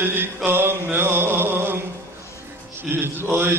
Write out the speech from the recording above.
Biserica mea și-ți voi.